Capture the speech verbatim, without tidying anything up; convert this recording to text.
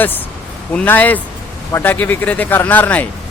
पुन्हा हे फटाके विक्रेते करणार नाही.